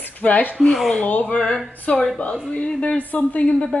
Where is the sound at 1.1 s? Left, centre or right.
Left.